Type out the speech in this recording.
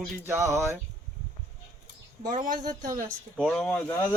যা হয়। বড় মাছ ধরতে হবে আজকে। বড় মাছ দেখা।